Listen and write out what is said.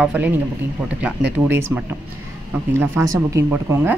ஆஃபர்லேயே நீங்கள் புக்கிங் போட்டுக்கலாம் இந்த 2 டேஸ் மட்டும். ஓகேங்களா? ஃபாஸ்ட்டாக புக்கிங் போட்டுக்கோங்க.